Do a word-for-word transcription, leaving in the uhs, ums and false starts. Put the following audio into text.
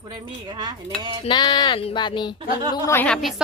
ผู้ใดมีก็หาให้แน่ นั่นบาดนี้ลุงหน่อยหาผิด